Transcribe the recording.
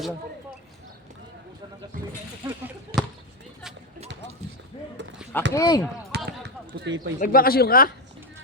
Aking! Puti pa yung Nagbakasyon ka?